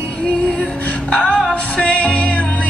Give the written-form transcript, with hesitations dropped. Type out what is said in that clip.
Our family.